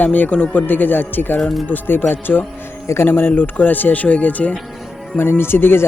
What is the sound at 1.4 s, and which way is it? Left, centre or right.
Speech, centre.